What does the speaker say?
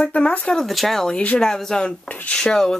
Like the mascot of the channel, he should have his own show.